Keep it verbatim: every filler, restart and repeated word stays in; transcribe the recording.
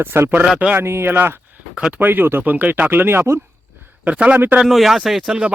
Sulphur राहतं आणि याला खत पाहिजे होतं, पण काही टाकलं नाही आपण. तर चला मित्रांनो, ह्या असं आहे. चल ग.